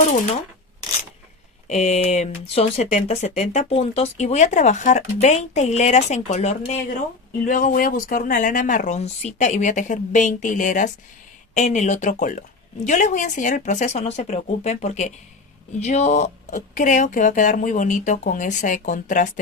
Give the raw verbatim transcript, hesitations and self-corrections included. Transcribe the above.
Uno. Eh, son setenta, setenta puntos y voy a trabajar veinte hileras en color negro y luego voy a buscar una lana marroncita y voy a tejer veinte hileras en el otro color. Yo les voy a enseñar el proceso, no se preocupen porque yo creo que va a quedar muy bonito con ese contraste.